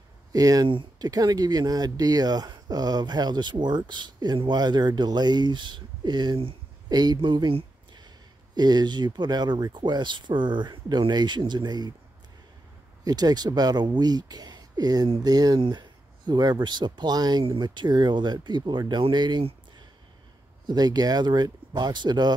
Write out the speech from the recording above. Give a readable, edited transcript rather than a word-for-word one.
And to kind of give you an idea of how this works and why there are delays in aid moving, is you put out a request for donations and aid. It takes about a week, and then whoever's supplying the material that people are donating, they gather it, box it up.